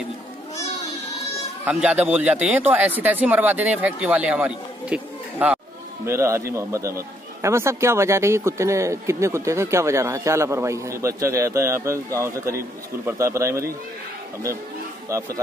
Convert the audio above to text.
भी। हम ज्यादा बोल जाते हैं तो ऐसी तैसी मरवा देते हैं फैक्ट्री वाले हमारी। ठीक। हाँ। मेरा हाजी मोहम्मद अहमद। अहमद साहब, क्या वजह रही कुत्ते ने, कितने कुत्ते थे, क्या वजह रहा, क्या लापरवाही है? ये बच्चा गया था यहाँ पे गांव से करीब स्कूल पढ़ता है प्राइमरी, हमने आपके।